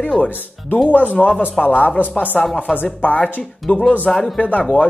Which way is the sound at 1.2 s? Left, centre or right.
Left.